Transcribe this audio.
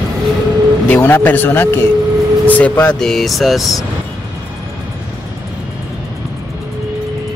De una persona que sepa de esas.